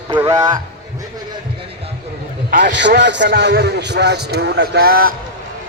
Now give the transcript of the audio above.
ठेवा, आश्वासनावर विश्वास ठेवू नका.